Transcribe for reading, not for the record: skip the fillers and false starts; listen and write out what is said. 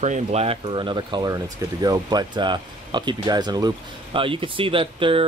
Spray in black or another color and it's good to go. But I'll keep you guys in the loop. You can see that there